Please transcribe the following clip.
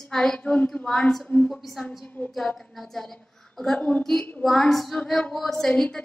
जो उनकी वांट्स उनको भी समझिए कि वो क्या कहना चाह रहे हैं। अगर उनकी वांट्स जो है वो सही।